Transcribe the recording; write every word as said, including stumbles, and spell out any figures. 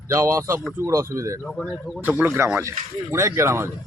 যাওয়া আসা প্রচুর অসুবিধে। কতগুলো গ্রাম আছে? অনেক গ্রাম আছে।